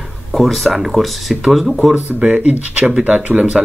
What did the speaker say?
ኮርስ፣ አንድ ኮርስ ስትወስዱ ኮርስ በእጅ ጨብጣችሁ ለምሳሌ።